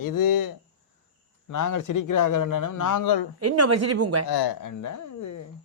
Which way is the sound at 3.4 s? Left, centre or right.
Right.